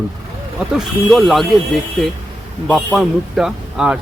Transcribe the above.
অত সুন্দর লাগে দেখতে বাপ্পার মুখটা। আর